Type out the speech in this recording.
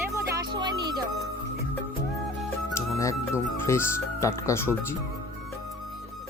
যাওয়ার সময় নিয়ে যাবো। এখন একদম ফ্রেশ টাটকা সবজি।